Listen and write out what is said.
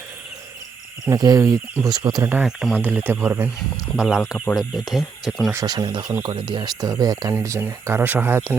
আপনাকে ওই ভোজপত্রটা একটা মাদুলিতে ভরবেন বা লাল কাপড়ে বেঁধে যে কোনো শ্মশানে দফন করে দিয়ে আসতে হবে একা নির্জনে, কারো সহায়তা।